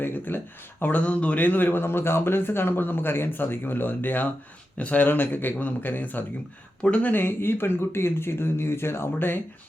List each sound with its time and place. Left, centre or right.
0.0 s speech: left
7.1 s speech: left